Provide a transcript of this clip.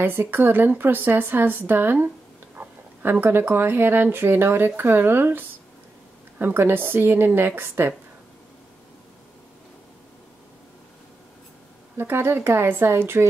As the curdling process has done, I'm going to go ahead and drain out the curdles. I'm going to see you in the next step. Look at it, guys, I drained